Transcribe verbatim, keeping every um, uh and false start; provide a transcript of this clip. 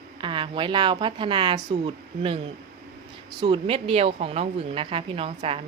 อ่าหวยลาวพัฒนาสูตรหนึ่ง สูตรเม็ดเดียวของน้องหวึงนะคะ พี่น้องจ๋า